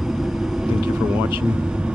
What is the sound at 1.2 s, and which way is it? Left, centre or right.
Speech, right.